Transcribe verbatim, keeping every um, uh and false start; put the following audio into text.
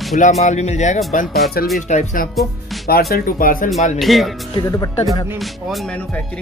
खुला माल भी मिल जाएगा, बंद पार्सल भी इस टाइप से आपको parcel to parcel माल मिल जाएगा। ठीक है ठीक है, दुपट्टा दिखा। ये अपनी ओन मैन्युफैक्चरिंग।